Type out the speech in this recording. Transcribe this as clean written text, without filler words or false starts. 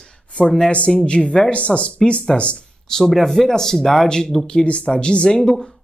Fornecem diversas pistas sobre a veracidade do que ele está dizendo.